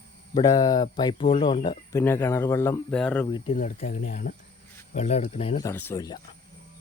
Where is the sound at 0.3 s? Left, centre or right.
Centre.